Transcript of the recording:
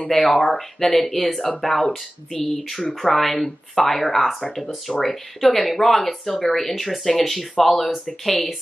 They are than it is about the true crime fire aspect of the story. Don't get me wrong, it's still very interesting and she follows the case.